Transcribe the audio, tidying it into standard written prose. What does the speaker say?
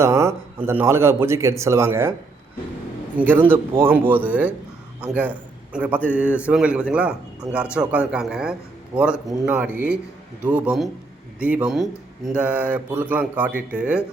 தான் அந்த 4 கால பூஜைக்கு எடுத்து செல்வாங்க. இங்கேருந்து போகும்போது அங்கே பார்த்து சிவன் கோயில் பார்த்தீங்களா, அங்கே அர்ச்சனை உட்காந்துருக்காங்க. போகிறதுக்கு முன்னாடி தூபம் தீபம் இந்த பொருட்கள்லாம் காட்டிட்டு.